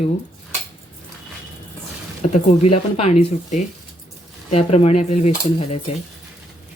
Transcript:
आता कोबीला पण पाणी सुटते, त्याप्रमाणे आपल्याला बेसन घालायचं आहे.